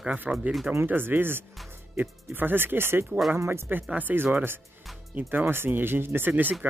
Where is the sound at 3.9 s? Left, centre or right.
Right.